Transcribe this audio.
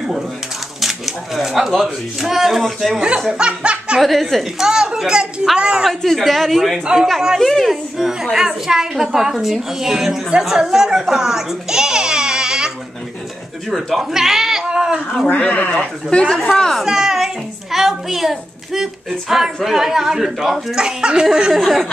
I love it. They won't accept me. What is it? Oh, who got you that? Oh, it's his daddy. He got kitties. Outside the box again. That's a litter box. Yeah. They wouldn't let me do that. If you were a doctor, All right. Who's it from? Help you poop. It's kind of crazy. Like, if you're a doctor,